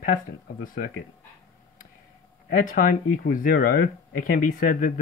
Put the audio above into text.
Capacitance of the circuit. At time equals 0, it can be said that